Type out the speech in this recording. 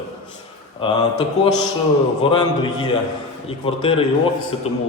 Також в оренду є і квартири, і офіси, тому.